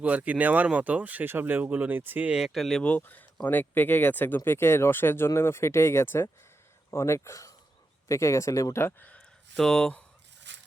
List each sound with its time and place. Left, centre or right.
0.0 s speech: centre
2.3 s speech: centre
2.8 s speech: left
9.0 s a sound: centre
9.6 s speech: centre